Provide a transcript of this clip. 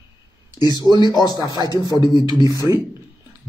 It's only us that are fighting for the to be free.